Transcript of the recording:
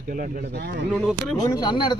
ఉండు, ఒక్క నిమిషం. అన్న.